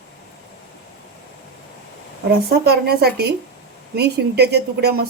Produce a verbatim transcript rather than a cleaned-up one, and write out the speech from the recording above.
रस्सा करण्यासाठी मी शिंगट्याचे तुकडे मस्त.